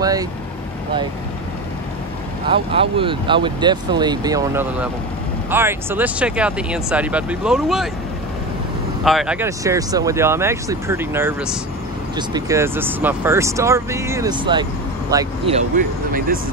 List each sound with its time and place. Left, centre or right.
0.0 s speech: centre
2.4 s speech: centre
9.0 s speech: centre